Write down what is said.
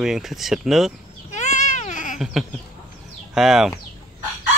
Nguyên thích xịt nước. Thấy không?